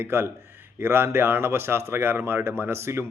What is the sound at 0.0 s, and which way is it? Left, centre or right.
Speech, right.